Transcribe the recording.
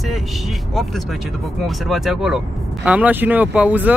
Și 18, după cum observați acolo. Am luat și noi o pauză.